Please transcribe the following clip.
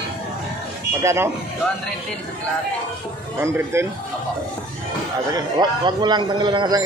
Magkano? 210 sa kalahati. 110? Opo. Ah, sige. Wag mo lang tanggalan ng asang.